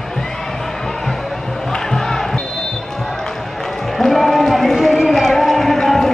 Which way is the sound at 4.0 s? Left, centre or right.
Centre.